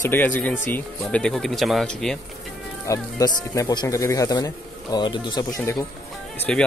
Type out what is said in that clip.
So as you can see यहाँ पे देखो कितनी चमक आ चुकी है। अब बस इतना पोर्शन करके दिखाया था मैंने, और दूसरा पोर्शन देखो इस पर भी।